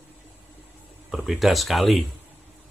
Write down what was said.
Berbeda sekali.